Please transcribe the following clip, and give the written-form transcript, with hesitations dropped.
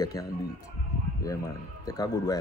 You can do it. Yeah, man. Take a good while.